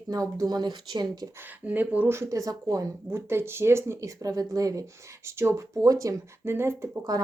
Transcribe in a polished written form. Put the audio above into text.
Необдуманих вчинків, не порушуйте закон, будьте чесні і справедливі, щоб потім не нести покарання.